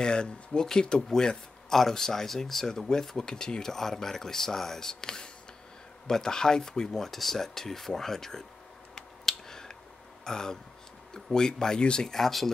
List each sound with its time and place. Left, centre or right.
0.0 s speech: left
8.9 s finger snapping: centre
10.2 s speech: centre
12.1 s speech: centre